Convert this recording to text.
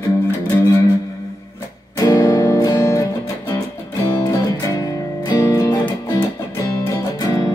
(no speech)